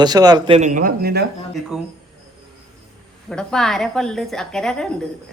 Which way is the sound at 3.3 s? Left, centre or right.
Centre.